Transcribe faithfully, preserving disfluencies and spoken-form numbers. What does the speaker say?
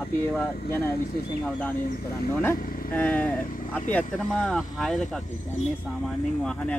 අපි ඒවා ගැන විශේෂයෙන් අවධානය යොමු කරන්න ඕන. අපි ඇත්තටම හයර් එකක්, ඒ කියන්නේ සාමාන්‍යයෙන් වාහනයක්.